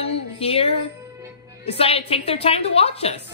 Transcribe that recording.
Here decided to take their time to watch us.